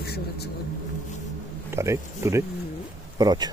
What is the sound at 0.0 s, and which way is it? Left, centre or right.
Vehicle, left.